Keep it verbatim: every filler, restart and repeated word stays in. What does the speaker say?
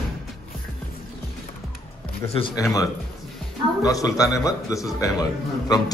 This is Ahmed. Not Sultan Ahmed, this is Ahmed from.